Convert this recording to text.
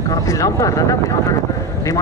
काफी लंबा रनअप यहाँ पर।